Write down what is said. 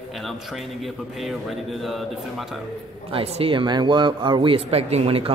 And I'm training, get prepared, ready to defend my title. I see you, man. What are we expecting when it comes